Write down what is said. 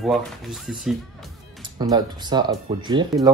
Voir juste ici, on a tout ça à produire. Et là,